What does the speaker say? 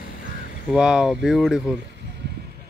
Wow, beautiful.